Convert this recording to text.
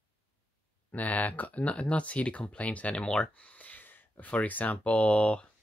Not see the complaints anymore. For example,